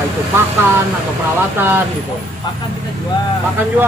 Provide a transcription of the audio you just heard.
Itu pakan atau peralatan gitu. Pakan kita jual. Pakan jual.